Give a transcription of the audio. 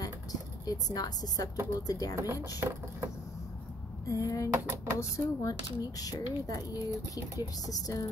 it's not susceptible to damage. And you also want to make sure that you keep your system